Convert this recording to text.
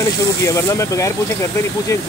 मैंने शुरू किया, वरना मैं बगैर पूछे करते नहीं। पूछे।